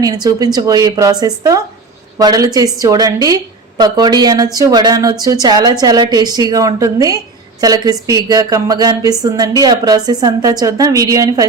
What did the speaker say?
నేను చూపించబోయే ప్రాసెస్తో వడలు చేసి చూడండి. పకోడీ అనొచ్చు, వడ అనొచ్చు, చాలా చాలా టేస్టీగా ఉంటుంది. చాలా క్రిస్పీగా కమ్మగా అనిపిస్తుందండి. ఆ ప్రాసెస్ అంతా చూద్దాం. వీడియోని ఫస్ట్